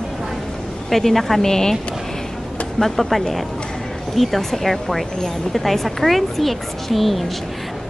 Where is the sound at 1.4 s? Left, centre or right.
Centre.